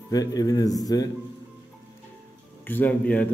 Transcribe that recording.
Ve evinizde güzel bir yerde.